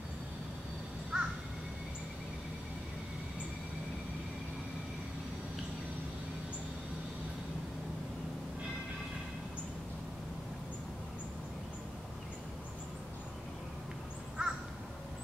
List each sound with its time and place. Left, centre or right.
1.1 s crow: centre
14.4 s crow: centre